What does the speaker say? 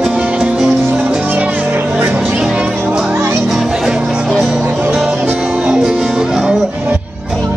All right.